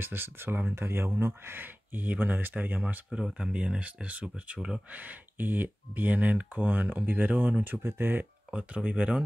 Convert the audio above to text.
Este solamente había uno y bueno, de este había más, pero también es súper chulo. Y vienen con un biberón, un chupete, otro biberón.